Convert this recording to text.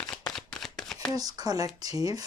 Fürs Kollektiv.